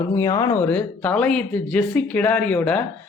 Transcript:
அருமையான ஒரு தலையீத்து ஜெஸ்ஸி கிடாரியோட.